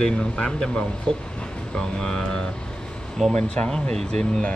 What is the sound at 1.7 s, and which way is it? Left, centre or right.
Speech, centre.